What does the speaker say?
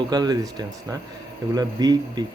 Local resistance না, এগুলো big big.